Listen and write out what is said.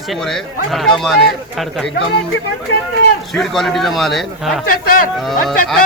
आहे, खडका माल आहे. खडका. एकदम सीड क्वालिटीचा माल आहे. 8.